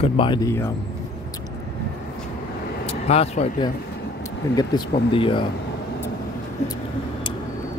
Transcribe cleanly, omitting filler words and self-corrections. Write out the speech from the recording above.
Can buy the pass right there. You can get this from the